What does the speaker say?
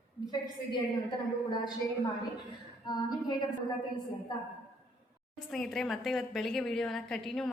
Defects ಇದೆಯಾ ಏನು ಅಂತ ನನಗೂ ಕೂಡ ಶೇರ್ ಮಾಡಿ. ನಿಮ್ಗೆ ಹೇಗೆ ಅನ್ಸುತ್ತೆ ತಿಳಿಸಿ, ಆಯಿತಾ? ಸ್ನೇಹಿತರೆ, ಮತ್ತೆ ಇವತ್ತು ಬೆಳಿಗ್ಗೆ ವಿಡಿಯೋನ ಕಂಟಿನ್ಯೂ.